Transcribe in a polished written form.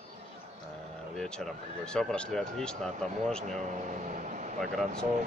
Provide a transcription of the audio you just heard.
Вечером как бы все прошли отлично, таможню, погранцов.